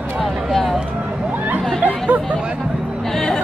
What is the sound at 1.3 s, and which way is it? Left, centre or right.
Chatter, right.